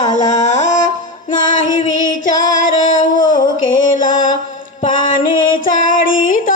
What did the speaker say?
आला, नाही विचार हो केला, पाने चाळीत.